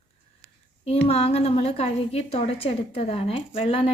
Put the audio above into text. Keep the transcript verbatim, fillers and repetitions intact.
ഈ മാങ്ങ നമ്മൾ കഴുകി തുടച്ചെടുത്തതാണ്. വെള്ളം.